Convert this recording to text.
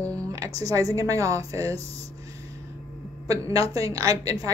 Exercising in my office, but nothing. In fact,